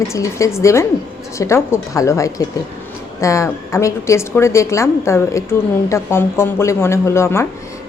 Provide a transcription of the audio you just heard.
Chilli flakes দেবেন, সেটাও খুব ভালো হয় খেতে। তা আমি একটু টেস্ট করে দেখলাম, তা একটু নুনটা কম কম বলে মনে হলো আমার।